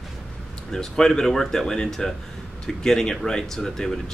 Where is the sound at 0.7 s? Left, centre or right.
Centre.